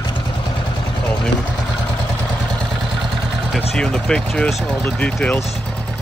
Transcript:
All new. You can see on the pictures all the details.